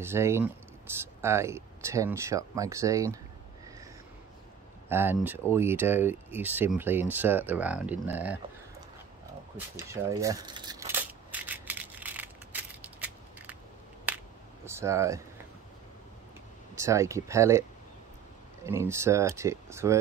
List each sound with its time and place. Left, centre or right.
0.0 s speech: centre
4.8 s speech: centre
9.8 s a sound: centre
14.0 s finger snapping: centre
16.7 s speech: centre